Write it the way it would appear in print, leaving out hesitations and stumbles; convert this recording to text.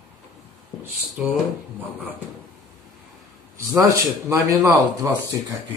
100 манат. Значит, номинал 20 копеек.